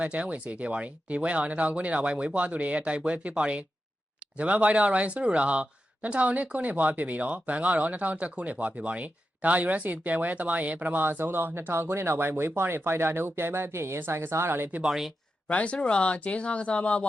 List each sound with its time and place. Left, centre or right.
0.0 s speech: right
14.8 s speech: centre
15.4 s speech: left